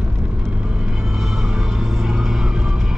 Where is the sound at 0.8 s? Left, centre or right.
Centre.